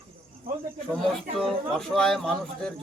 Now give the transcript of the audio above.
সমস্ত অসহায় মানুষদের।